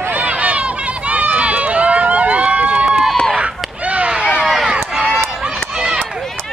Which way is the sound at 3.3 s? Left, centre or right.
Right.